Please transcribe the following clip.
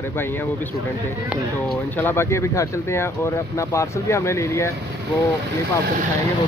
भाई हैं, वो भी स्टूडेंट थे। तो इंशाल्लाह बाकी अभी घर चलते हैं और अपना पार्सल भी हमने ले लिया है, वो क्लिप आपको दिखाएंगे वो।